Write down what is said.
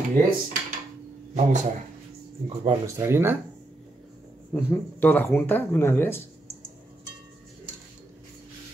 Es, vamos a incorporar nuestra harina, toda junta de una vez.